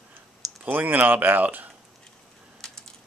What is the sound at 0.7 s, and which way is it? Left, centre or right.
Speech, right.